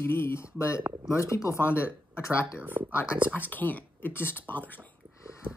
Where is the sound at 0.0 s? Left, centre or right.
Left.